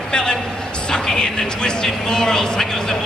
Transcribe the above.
Felon, sucking in the twisted moral psychos of